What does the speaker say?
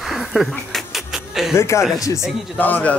Vem cá, gatíssimo. Toma, viado.